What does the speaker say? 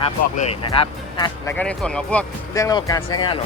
ครับบอกเลยนะครับอ่ะแล้วก็ในส่วนของพวกเรื่องระบบการใช้งานของ